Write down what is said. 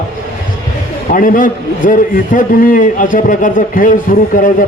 आणि मग जर इथं तुम्ही अशा प्रकारचा खेळ सुरू करायचा.